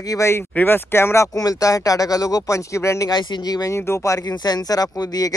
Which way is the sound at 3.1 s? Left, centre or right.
Left.